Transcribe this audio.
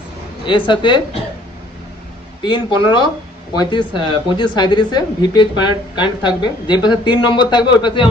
এর সাথে 3 15 35 25 37-এ VPH connect থাকবে। যে পাশে 3 নম্বর থাকবে ওই পাশে।